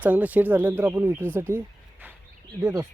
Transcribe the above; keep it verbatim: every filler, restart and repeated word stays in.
चांगलं सेट झाल्यानंतर आपण विक्रीसाठी देत असतो.